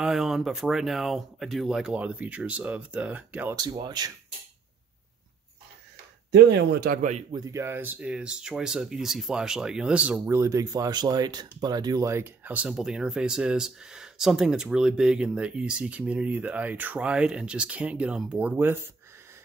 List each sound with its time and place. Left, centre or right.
0.0 s speech: centre
2.0 s speech: centre
3.5 s speech: right
7.5 s speech: right
8.0 s speech: centre
10.1 s speech: right
10.4 s speech: right
10.7 s speech: right
12.6 s speech: centre